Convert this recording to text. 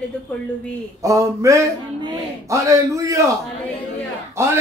ಎಳೆದುಕೊಳ್ಳುವಿ. Amen. Hallelujah.